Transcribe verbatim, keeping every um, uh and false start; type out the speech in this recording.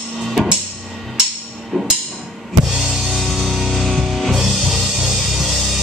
(no speech)